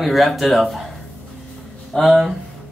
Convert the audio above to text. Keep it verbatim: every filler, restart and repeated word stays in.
We wrapped it up. Um.